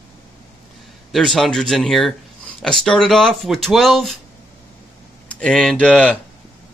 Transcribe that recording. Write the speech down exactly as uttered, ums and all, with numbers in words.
There's hundreds in here. I started off with twelve, and uh,